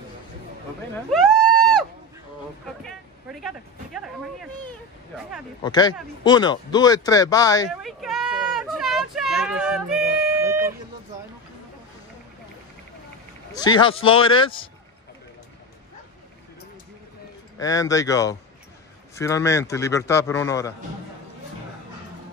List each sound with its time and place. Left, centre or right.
1.1 s a sound: centre
2.8 s vehicle: centre
5.6 s a man's voice: centre
7.8 s a sound: centre
13.5 s a man's voice: centre
17.6 s a man's voice: centre